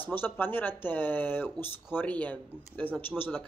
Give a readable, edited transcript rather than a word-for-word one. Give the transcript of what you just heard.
Možda planirate u skorije, znači možda da